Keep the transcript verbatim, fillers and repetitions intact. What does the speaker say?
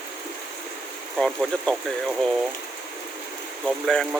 ก่อนฝนจะตกเนี่ยโอ้โห ลมแรงมา